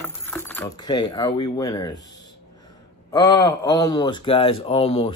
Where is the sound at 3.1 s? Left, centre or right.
Centre.